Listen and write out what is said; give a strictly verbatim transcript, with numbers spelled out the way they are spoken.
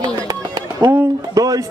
Um, dois,